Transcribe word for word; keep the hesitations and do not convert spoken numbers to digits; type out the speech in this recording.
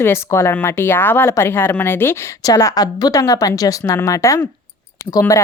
వేసుకోవాలన్నమాట. ఈ ఆవాల పరిహారం అనేది చాలా అద్భుతంగా పనిచేస్తుంది అనమాట కుంభరాశి.